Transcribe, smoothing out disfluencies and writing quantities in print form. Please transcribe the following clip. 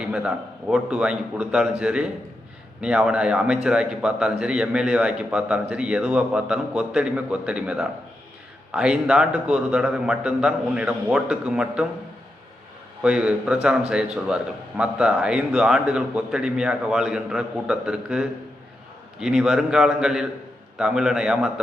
தான். ஓட்டு வாங்கி கொடுத்தாலும் சரி, நீ அவனை அமைச்சராக்கி பார்த்தாலும் சரி, எம்எல்ஏ ஆக்கி பார்த்தாலும் சரி, எதுவாக பார்த்தாலும் கொத்தடிமை கொத்தடிமை தான். 5 ஆண்டுக்கு ஒரு தடவை மட்டும்தான் உன்னிடம் ஓட்டுக்கு மட்டும் போய் பிரச்சாரம் செய்ய சொல்வார்கள். மற்ற 5 ஆண்டுகள் கொத்தடிமையாக வாழ்கின்ற கூட்டத்திற்கு இனி வருங்காலங்களில் தமிழனை ஏமாற்ற.